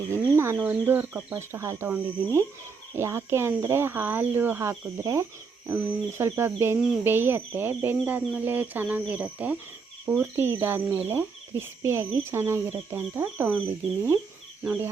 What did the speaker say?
ನಾನು 1.5 ಕಪ್ಪಷ್ಟು ಹಾಲು ತೊಗೊಂಡಿದ್ದೀನಿ. ಯಾಕೆ ಅಂದರೆ ಹಾಲು ಹಾಕಿದ್ರೆ ಸ್ವಲ್ಪ ಬೇಯತ್ತೆ, ಬೆಂದಾದಮೇಲೆ ಚೆನ್ನಾಗಿರುತ್ತೆ. ಪೂರ್ತಿ ಇದಾದಮೇಲೆ ಕ್ರಿಸ್ಪಿಯಾಗಿ ಚೆನ್ನಾಗಿರುತ್ತೆ ಅಂತ ತೊಗೊಂಡಿದ್ದೀನಿ ನೋಡಿ.